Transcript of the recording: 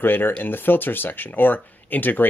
in the filter section, or integrate.